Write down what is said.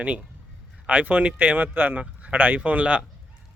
కానీ ఐఫోన్ ఇస్తే ఏమవుతుంది అన్న? ఆడ ఐఫోన్లో.